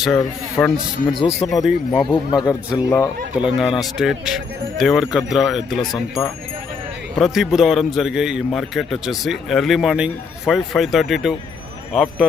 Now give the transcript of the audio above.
Funds, మీరు చూస్తున్నది మహబూబ్ నగర్ జిల్లా, తెలంగాణ స్టేట్, దేవరకద్ర ఎద్దుల సంత. ప్రతి బుధవారం జరిగే ఈ మార్కెట్ వచ్చేసి early morning 5, 5:30 to after.